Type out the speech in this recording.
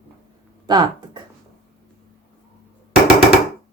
Dağıttık.